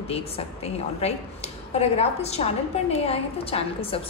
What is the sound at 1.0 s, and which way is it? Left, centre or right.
A woman's voice, centre.